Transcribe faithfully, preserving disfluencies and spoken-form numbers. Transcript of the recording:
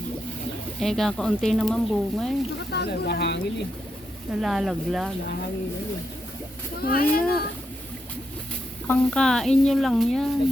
Eh, kakaunti naman bunga eh. Wala, mahangin eh. Nalalaglag. Nahangin eh. Wala. Pangkain nyo lang yan.